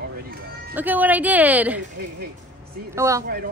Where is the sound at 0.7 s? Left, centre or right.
Centre.